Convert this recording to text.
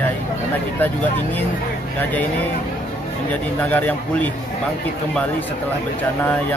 Karena kita juga ingin Gajah ini menjadi nagari yang pulih, bangkit kembali setelah bencana.